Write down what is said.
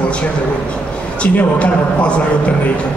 签的问题。今天我看到报纸上又登了一个。